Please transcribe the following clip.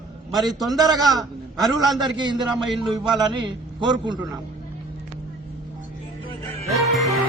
మరి తొందరగా అర్హులందరికీ ఇందిరమ్మ ఇల్లు ఇవ్వాలని కోరుకుంటున్నాము.